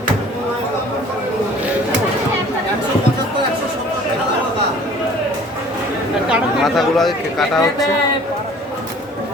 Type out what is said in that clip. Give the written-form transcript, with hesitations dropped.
মাথাগুলো আগে কাটা হচ্ছে।